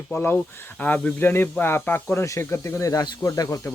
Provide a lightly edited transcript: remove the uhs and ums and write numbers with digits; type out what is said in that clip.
পোলাও, বিরিয়ানি পাক করেন, সেক্ষেত্রে কিন্তু রাইস কুকারটা করতে।